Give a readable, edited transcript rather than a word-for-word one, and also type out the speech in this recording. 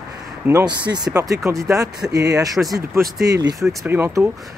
Nancy s'est portée candidate et a choisi de poster les feux expérimentaux.